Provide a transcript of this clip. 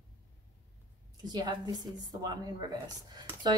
Because you have, this is the one in reverse. So